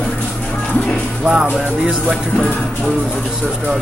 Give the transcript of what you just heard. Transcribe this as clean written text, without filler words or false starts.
Wow, man, these electrical moves are just so strong.